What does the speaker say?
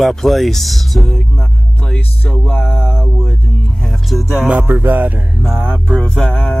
My place. Took my place so I wouldn't have to die. My provider. My provider.